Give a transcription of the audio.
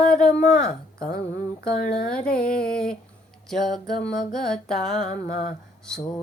કંકણ રે, જગમગતામાં.